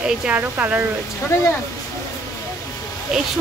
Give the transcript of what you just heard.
এই যে আরো কালার রয়েছে। এই।